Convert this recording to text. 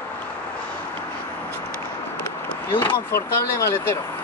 Y un confortable maletero.